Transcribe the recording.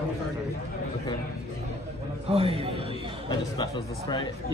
Okay. I just specials the Spright.